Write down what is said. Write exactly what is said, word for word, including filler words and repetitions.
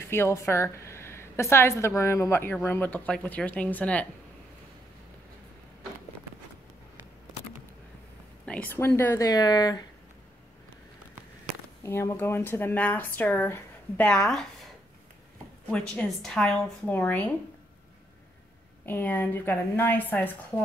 Feel for the size of the room and what your room would look like with your things in it. Nice window there. And we'll go into the master bath, which is tile flooring. And you've got a nice size closet.